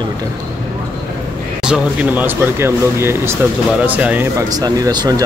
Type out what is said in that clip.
बेटा ज़ोहर की नमाज़ पढ़ के हम लोग ये इस तरफ दोबारा से आए हैं पाकिस्तानी रेस्टोरेंट।